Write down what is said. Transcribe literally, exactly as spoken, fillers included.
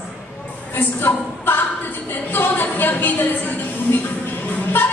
Eu estou farta de ter toda a minha vida decidida por mim. Para.